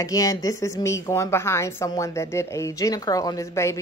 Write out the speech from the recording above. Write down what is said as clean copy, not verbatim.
Again, this is me going behind someone that did a GinaCurl on this baby.